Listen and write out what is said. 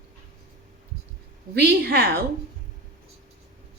We have.